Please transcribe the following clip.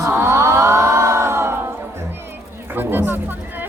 네, 그런 것 같습니다.